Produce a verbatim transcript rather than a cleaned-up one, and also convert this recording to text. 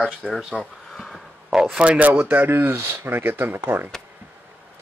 There, so I'll find out what that is when I get done recording.